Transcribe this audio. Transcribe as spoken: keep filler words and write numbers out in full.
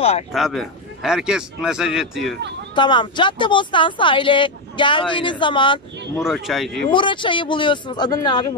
Var. Tabii. Herkes mesaj atıyor. Tamam. Caddebostan sahile geldiğiniz Aynen. zaman Muro Çaycı'yı. Mura çayı buluyorsunuz. Adın ne abi?